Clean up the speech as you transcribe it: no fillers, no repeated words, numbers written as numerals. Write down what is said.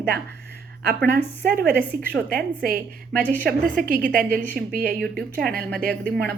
एकदा आपणा सर्व रसिक श्रोत्यांचे माझे शब्दसखी गीतांजली शिंपी या यूट्यूब चॅनलमध्ये अगदी मन.